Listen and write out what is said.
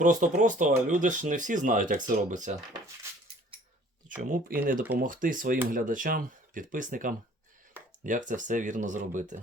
Просто-просто, а люди ж не всі знають, як це робиться. Чому б і не допомогти своїм глядачам, підписникам, як це все вірно зробити.